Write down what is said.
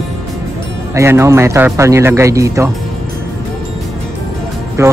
Ayan oh, may tarpal nilagay dito.